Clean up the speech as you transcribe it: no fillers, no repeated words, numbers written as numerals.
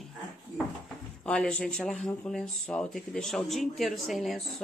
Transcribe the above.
Olha, gente, ela arranca o lençol. Tem que deixar o dia inteiro sem lençol.